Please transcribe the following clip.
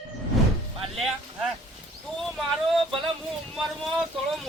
બાલ્યા, તું મારો ભલે હું ઉંમરમાં થોડો.